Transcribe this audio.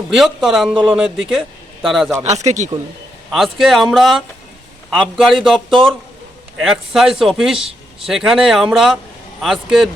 বৃহত্তর আন্দোলনের দিকে তারা যাবে। আজকে কি করলেন? আজকে আমরা আবগারি দপ্তর, এক্সাইজ অফিস, সেখানে আমরা আজকে।